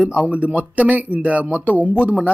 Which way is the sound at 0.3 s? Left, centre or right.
Right.